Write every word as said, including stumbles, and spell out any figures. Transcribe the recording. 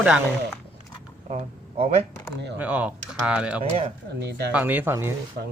ดัง อ๋อออกไหม ไม่ออก ไม่ออกคาเลยเอา ไหนอ่ะ อันนี้ได้ ฝั่งนี้ฝั่งนี้ ฝั่ง